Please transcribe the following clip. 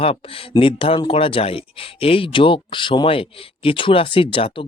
নির্ধারণ করা যায়। এই যোগ সময়ে কিছু রাশির জাতক।